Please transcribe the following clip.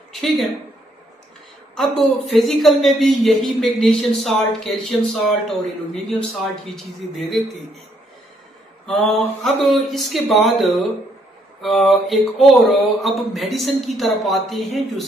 ठीक है। अब फिजिकल में भी यही magnesium salt, calcium salt और एल्यूमिनियम साल्ट ये चीजें दे देते हैं। अब इसके बाद एक और अब मेडिसिन की तरफ आते हैं जो।